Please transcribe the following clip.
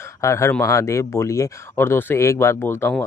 हर हर महादेव बोलिए। और दोस्तों एक बात बोलता हूँ।